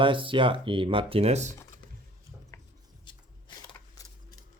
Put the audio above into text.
Valencia i Martinez.